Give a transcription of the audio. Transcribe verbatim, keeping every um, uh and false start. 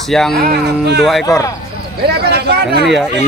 Yang dua ekor. Yang ini ya, ini.